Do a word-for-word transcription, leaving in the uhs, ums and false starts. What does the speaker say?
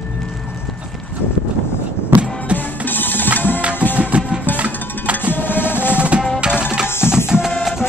(no speech)